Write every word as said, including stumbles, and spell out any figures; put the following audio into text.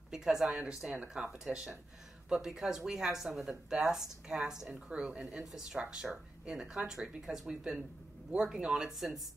Because I understand the competition. But because we have some of the best cast and crew and infrastructure in the country, because we've been working on it since.